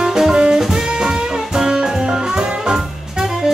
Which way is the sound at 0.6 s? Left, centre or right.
Centre.